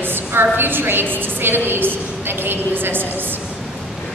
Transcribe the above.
Are a few traits, to say the least, that Caden possesses.